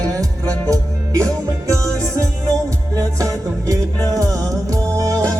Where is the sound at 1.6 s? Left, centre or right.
Right.